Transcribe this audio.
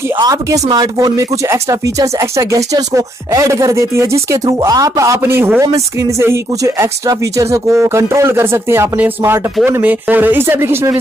कि आपके स्मार्टफोन में कुछ extra features, extra gestures को ऐड कर देती है, जिसके थ्रू आप अपनी होम स्क्रीन से ही कुछ एक्स्ट्रा फीचर्स को कंट्रोल कर सकते हैं अपने स्मार्टफोन में। और इस एप्लीकेशन में।